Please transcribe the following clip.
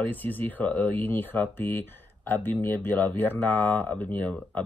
Cizí jiní chlapi, aby mě byla věrná, aby mě.